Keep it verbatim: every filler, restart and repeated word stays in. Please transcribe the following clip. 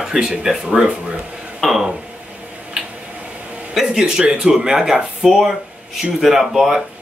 Appreciate that for real, for real. Um, let's get straight into it, man. I got four shoes that I bought.